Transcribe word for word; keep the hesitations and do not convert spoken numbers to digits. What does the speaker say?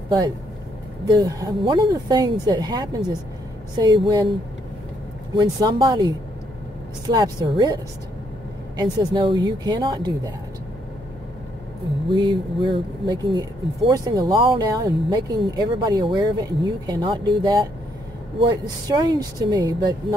But the one of the things that happens is, say, when, when somebody slaps their wrist and says, no, you cannot do that. We, we're making it, enforcing a law now and making everybody aware of it, and you cannot do that. What's strange to me, but not